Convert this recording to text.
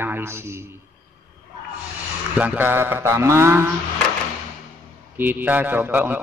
IC. Langkah pertama, kita coba untuk